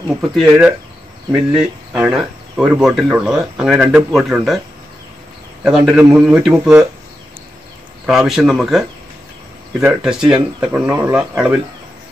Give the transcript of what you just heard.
37 milli ആണ് ഒരു ബോട്ടിലുള്ളത്. അങ്ങനെ രണ്ട് ബോട്ടിലുണ്ട്. ഏതാണ്ട് ഒരു 330 പ്രാവശ്യം നമുക്ക് ഇത് ടെസ്റ്റ് ചെയ്യാൻ തക്കവണ്ണമുള്ള അളവിൽ.